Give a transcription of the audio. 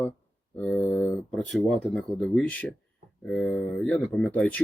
працювати на кладовище. Я не пам'ятаю, чи